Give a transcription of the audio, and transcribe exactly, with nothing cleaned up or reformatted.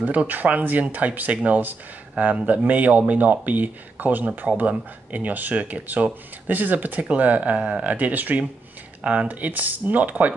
Little transient type signals um, that may or may not be causing a problem in your circuit. So this is a particular uh, data stream, and it's not quite